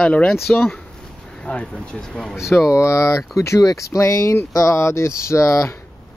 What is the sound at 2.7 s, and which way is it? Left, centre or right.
Speech, left.